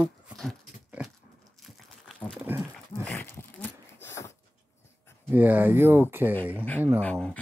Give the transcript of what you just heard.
Yeah, you're okay. I know.